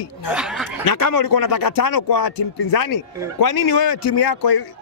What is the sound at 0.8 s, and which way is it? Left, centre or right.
Speech, left.